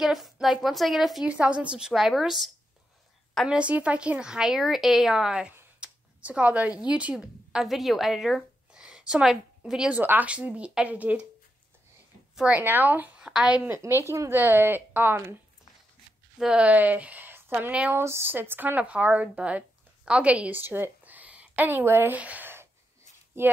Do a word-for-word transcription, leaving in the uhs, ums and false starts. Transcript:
Get a, like, once I get a few thousand subscribers, I'm gonna see if I can hire a, uh, what's it called, a YouTube, a video editor, so my videos will actually be edited. For right now, I'm making the, um, the thumbnails. It's kind of hard, but I'll get used to it. Anyway, yeah.